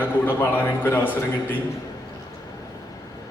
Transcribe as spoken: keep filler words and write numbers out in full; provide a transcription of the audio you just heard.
കൂടെ പാടാൻ എനിക്കൊരു അവസരം കിട്ടി.